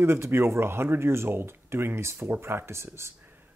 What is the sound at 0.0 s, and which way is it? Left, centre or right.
Speech, right.